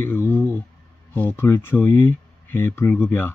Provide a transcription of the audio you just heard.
우 불초의 불급야.